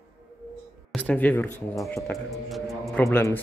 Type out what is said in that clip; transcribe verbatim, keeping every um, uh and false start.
Z tym wiewiórcą zawsze tak problemy.